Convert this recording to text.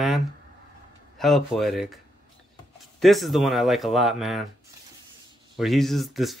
Man, hella poetic. This is the one I like a lot, man. Where he's just this.